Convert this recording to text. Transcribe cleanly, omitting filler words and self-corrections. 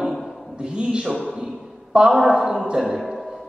ধী Shakti, power of intellect.